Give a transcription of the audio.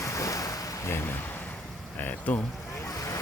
Yan. Eto.